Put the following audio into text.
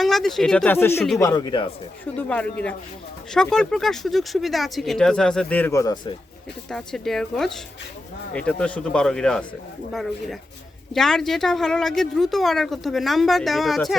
বাংলাদেশে কিন্তু আছে শুধু 12 গিরা আছে, শুধু 12 গিরা। সকল প্রকার সুযোগ সুবিধা আছে কিন্তু। এটা আছে 1.5 গজ আছে। এটাতে আছে 1.5 গজ। এটা তো শুধু 12 গিরা আছে। 12 গিরা। যার যেটা ভালো লাগে দ্রুত অর্ডার করতে হবে, নাম্বার দেওয়া আছে।